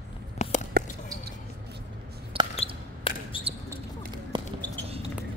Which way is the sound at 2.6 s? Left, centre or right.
Left.